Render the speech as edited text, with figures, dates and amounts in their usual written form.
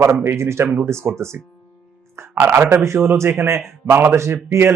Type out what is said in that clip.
এই জিনিসটা আমি নোটিস করতেছি। আর আরেকটা বিষয় হলো যে এখানে বাংলাদেশে পিএল।